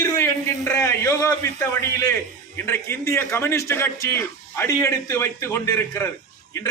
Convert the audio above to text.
தீர்வு என்கின்ற யோகாபித்த வழியிலே இன்றைக்கு இந்திய கம்யூனிஸ்ட் கட்சி அடியெடுத்து வைத்துக் கொண்டிருக்கிறது.